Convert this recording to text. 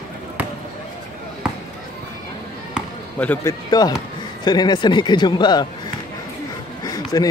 Malupit to ah. Sanay na sanay ka dyan ba? Sanay.